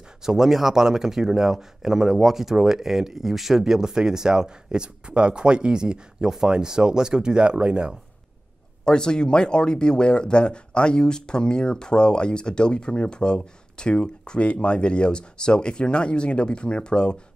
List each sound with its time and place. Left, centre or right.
0.2 s speech: centre
8.8 s speech: left